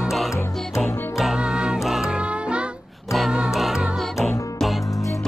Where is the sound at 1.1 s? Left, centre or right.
Centre.